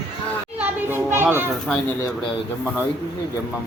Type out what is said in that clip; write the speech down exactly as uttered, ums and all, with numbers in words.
તો હાલો friend, finally આપણે હવે જમવાનું આવી ગયું છે. જમવામાં.